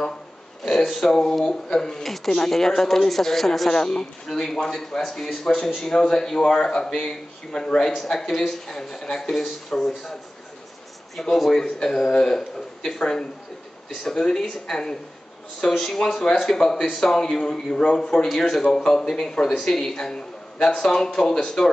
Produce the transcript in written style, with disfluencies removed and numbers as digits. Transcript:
Este material pertenece a Susana Salerno. Really wanted to ask you this question. She knows that you are a big human rights activist and an activist towards people with different disabilities, and so she wants to ask you about this song you wrote 40 years ago called Living for the City, and that song told a story.